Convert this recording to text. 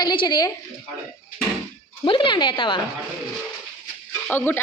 తగిలించేది ములుకులే అండి ఎత్తావా? ఒక గుట్ట.